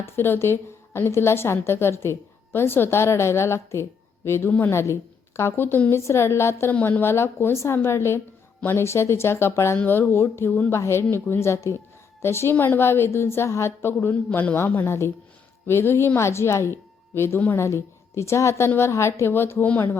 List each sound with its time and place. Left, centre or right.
0.0 s a woman's voice: left